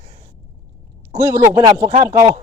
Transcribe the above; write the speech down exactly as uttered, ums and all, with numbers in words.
คุยกับลูกแม่น้ำสงครามเก่า